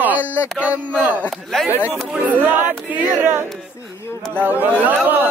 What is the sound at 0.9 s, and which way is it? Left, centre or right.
Speech, right.